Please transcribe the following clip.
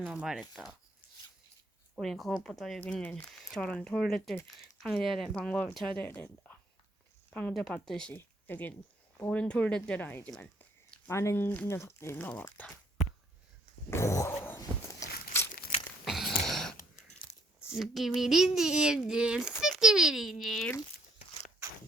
말했다. 우린 그것보다 여기 있는 저런 toilet들 상대해야 되는 방법을 찾아야 된다. 방금 봤듯이 여긴 모든 toilet들은 아니지만 많은 녀석들이 나왔다. 스키비리님, 스키비리님.